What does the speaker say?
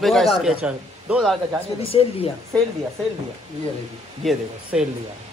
का स्केच है 2000 का जाने भी सेल दिया, सेल दिया, सेल दिया। ये देखो, ये देखो सेल दिया।